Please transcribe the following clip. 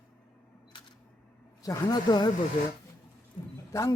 자, 하나 더 해보세요. 딴.